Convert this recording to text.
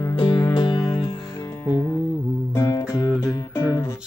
Oh, how could it hurt?